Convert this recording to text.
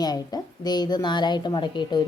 ആയിട്ട് ഇത് നാലായിട്ട് മടക്കിയിട്ട് ഒരു